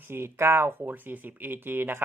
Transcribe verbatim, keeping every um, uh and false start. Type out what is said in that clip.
เก้าคูณสี่สิบ EG นะครับ